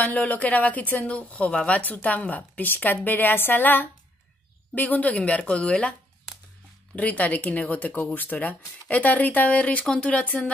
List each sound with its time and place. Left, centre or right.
0.0 s speech: left
1.8 s a woman's voice: left
7.0 s speech: left